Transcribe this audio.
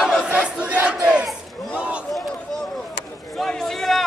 Somos estudiantes. No somos forros. ¡Policía!